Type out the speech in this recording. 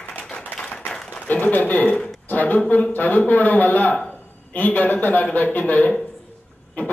ఎందుకంటే చదువుకోవడం వల్ల ఈ ఘనత నాకు దక్కిందే.